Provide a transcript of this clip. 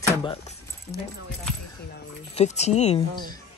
10 bucks. 15. Oh.